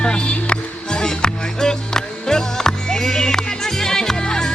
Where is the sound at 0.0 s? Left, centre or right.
Centre.